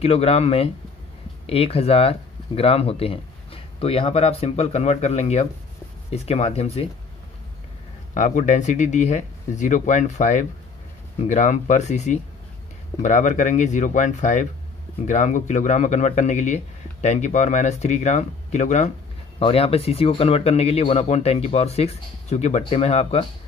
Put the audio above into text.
Kilogram में 1000 ग्राम होते हैं। तो यहाँ पर आप सिंपल कन्वर्ट कर लेंगे। अब इसके माध्यम से आपको डेंसिटी दी है 0.5 ग्राम पर सीसी, बराबर करेंगे 0.5 ग्राम को किलोग्राम में कन्वर्ट करने के लिए 10 की पावर -3 ग्राम किलोग्राम, और यहाँ पे सीसी को कन्वर्ट करने के लिए 1/10 की पावर 6, चूँकि बट्टे में है आपका।